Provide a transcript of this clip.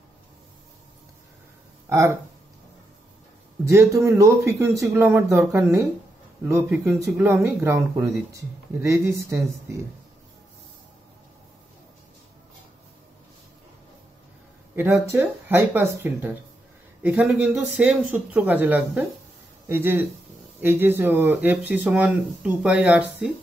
আর যেহেতু আমি লো ফ্রিকোয়েন্সিগুলো আমার দরকার নেই, লো ফ্রিকোয়েন্সিগুলো আমি গ্রাউন্ড করে দিচ্ছি রেজিস্ট্যান্স দিয়ে। এটা হচ্ছে high pass filter. এখানে কিন্তু সেম সূত্র কাজে লাগবে। এই যে এফসি সমান 2 পাই আর সি।